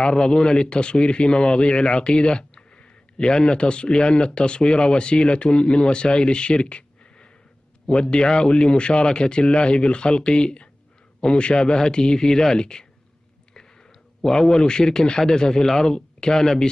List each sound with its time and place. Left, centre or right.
0.0 s a man's voice: centre
14.2 s a man's voice: centre